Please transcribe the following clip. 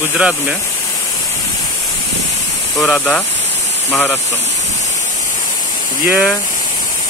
गुजरात में और आधा महाराष्ट्र में। ये।